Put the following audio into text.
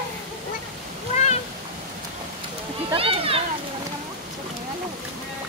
Quítate sentada, amiga, mi amor, porque.